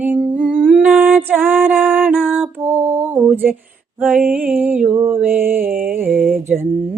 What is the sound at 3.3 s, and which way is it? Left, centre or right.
Mantra, right.